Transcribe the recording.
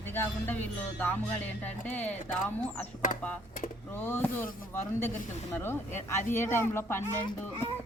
అది కాకుండా వీళ్ళు దాముగాడు ఏంటంటే దాము అశుపాప రోజు వరుణ్ దగ్గరికి వెళ్తున్నారు. అది ఏ టైంలో 12.